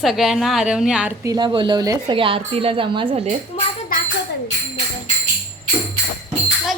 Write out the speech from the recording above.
सगळ्यांना आरवणी आरतीला बोलवले, सगळे आरतीला जमा झाले. तुम्हाला आता दाखवतो मी. बघा.